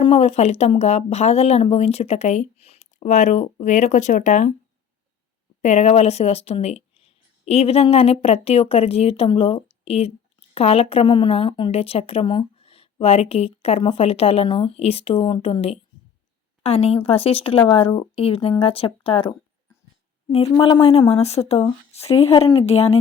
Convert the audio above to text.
ఫలితంగా బాధలు అనుభవించుటకై వారు వేరొక చోట పెరగవలసి వస్తుంది. ఈ విధంగానే ప్రతి ఒక్కరి జీవితంలో ఈ కాలక్రమమున ఉండే చక్రము వారికి కర్మ ఫలితాలను ఇస్తూ ఉంటుంది అని వశిష్ఠుల వారు ఈ విధంగా చెప్తారు. నిర్మలమైన మనస్సుతో శ్రీహరిని.